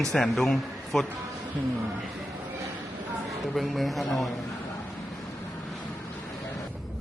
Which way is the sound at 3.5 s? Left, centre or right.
Centre.